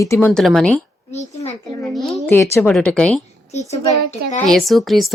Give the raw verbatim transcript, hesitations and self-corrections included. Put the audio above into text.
నీతిమంతులమని నీతిమంతులమని తీర్చబడుటకై తీర్చబడుటకై యేసుక్రీస్తు.